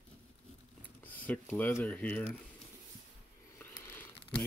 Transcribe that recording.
Thick leather here.